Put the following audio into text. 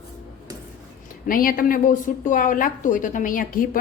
અને અહીંયા તમને બહુ છૂટું આવ લાગતું હોય તો તમે અહીંયા ઘી પણ.